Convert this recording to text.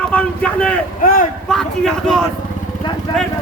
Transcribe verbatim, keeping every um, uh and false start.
জনগণ জানে পাঁচই আগস্ট।